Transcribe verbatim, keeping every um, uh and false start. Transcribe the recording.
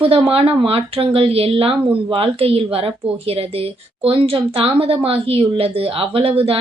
அற்புதமான மாற்றங்கள் எல்லாம் உன் வாழ்க்கையில் வரப்போகிறது. கொஞ்சம் தாமதமாகியுள்ளது, அவ்வளவுதான்.